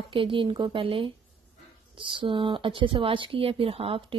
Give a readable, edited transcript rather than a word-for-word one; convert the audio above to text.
KG इनको पहले अच्छे से वॉश किया, फिर हाफ।